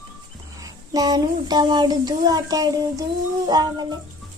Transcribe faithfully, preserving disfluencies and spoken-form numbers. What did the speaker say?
ನಾನು ಊಟ ಮಾಡೋದು, ಆಟ ಆಡೋದು, ಆಮೇಲೆ.